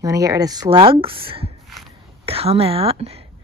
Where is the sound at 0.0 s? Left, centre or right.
Centre.